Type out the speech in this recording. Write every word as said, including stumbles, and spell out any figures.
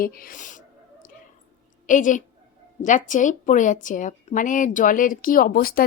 এই যে যাচ্ছে, এই পড়ে যাচ্ছে, মানে জলের কি অবস্থা।